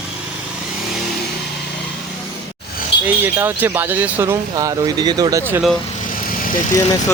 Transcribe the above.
এই এটা হচ্ছে বাজাজের শোরুম, আর ওইদিকে তো ওটা ছিল কেটিএমের।